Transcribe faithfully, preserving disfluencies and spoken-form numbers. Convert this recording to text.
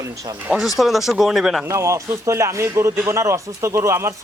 ইনশাল্লাহ। অসুস্থ হলে দর্শক গরু নেবে না। না, অসুস্থ হলে আমি গরু দিব না, আর অসুস্থ গরু আমার।